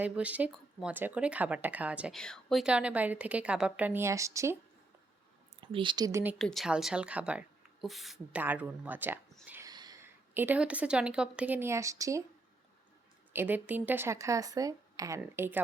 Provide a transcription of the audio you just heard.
বসে খুব মজা করে খাবারটা খাওয়া যায়। ওই কারণে বাইরে থেকে কাবাবটা নিয়ে আসছি। বৃষ্টির দিনে একটু ঝাল ঝাল খাবার, উফ দারুণ মজা। এটা হইতেছে জনি কাবাব থেকে নিয়ে আসছি। এদের তিনটা শাখা আছে অ্যান্ড এই।